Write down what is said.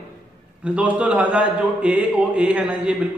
दोस्तों लिहाजा जो AOA है ना, ये बिल्कुल।